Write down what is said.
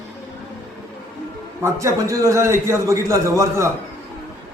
मागच्या 25 वर्षाचा इतिहास बघितला जव्हारचा.